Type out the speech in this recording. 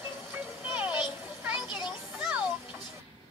Hey, I'm getting soaked.